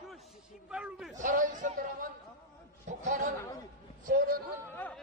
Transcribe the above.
살아있었더라면 북한은 소련은.